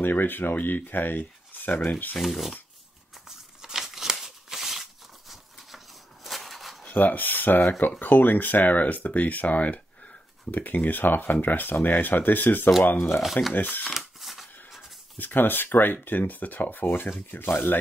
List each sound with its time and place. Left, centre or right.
0.0 s speech: left
2.2 s speech: centre
3.3 s a sound: centre
6.2 s a sound: centre
6.8 s speech: left
13.2 s speech: centre
13.5 s speech: left
13.8 s a sound: centre
15.1 s speech: left